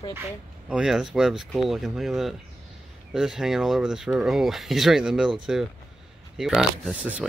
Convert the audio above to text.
Right there. Oh yeah, this web is cool looking. Look at that. They're just hanging all over this river. Oh, he's right in the middle too. Right, this is what.